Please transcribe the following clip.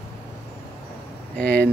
And